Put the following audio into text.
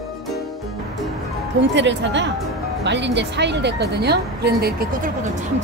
동태를 사다 말린 지 4일 됐거든요. 그런데 이렇게 꾸들꾸들 참.